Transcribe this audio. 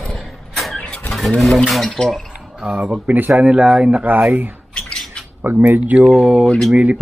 Ganyan lang naman po. Pag pinisa nila ay naka-high. Pag medyo lumilipad.